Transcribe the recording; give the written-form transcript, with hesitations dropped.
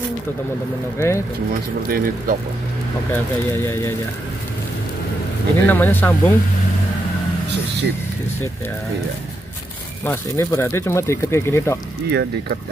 Tuh teman-teman, oke. Cuma seperti ini tok. Oke, ya. Ini namanya sambung sisip. Sisip ya. Iya. Mas, ini berarti cuma diikat kayak gini tok? Iya, diikat.